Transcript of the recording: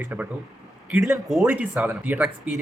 ഇഷ്ടപ്പെട്ടു. കിടിലൻ ക്വാളിറ്റി സാധനം. തിയേറ്റർ.